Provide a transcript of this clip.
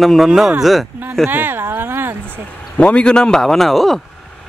नाम नन्ना भन्छ? नन्ना भावना भन्छ। मम्मीको नाम भावना हो?